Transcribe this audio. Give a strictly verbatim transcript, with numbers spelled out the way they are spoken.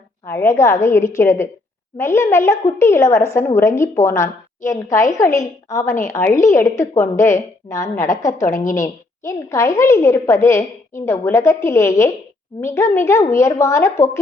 அழகாக இருக்கிறது. மெல்ல மெல்ல குட்டி இளவரசன் உறங்கிப் போனான். என் கைகளில் அவனை அள்ளி எடுத்துக்கொண்டு நான் நடக்கத் தொடங்கினேன். என் கைகளில் இருப்பது இந்த உலகத்திலேயே மிக மிக உயர்வான பொக்கிஷம்.